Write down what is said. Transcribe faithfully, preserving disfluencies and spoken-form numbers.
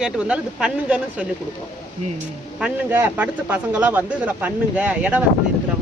கேட்டு வந்தாலும் இது பண்ணுங்கன்னு சொல்லி கொடுப்போம். பண்ணுங்க, படித்த பசங்களாம் வந்து இதில் பண்ணுங்க, இட வசதி இருக்கிறவங்க.